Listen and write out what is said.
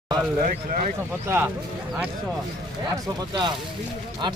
850, 800, 850.